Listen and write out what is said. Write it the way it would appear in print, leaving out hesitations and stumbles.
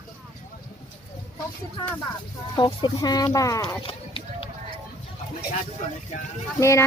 65 บาทค่ะ 65 บาท นี่นะ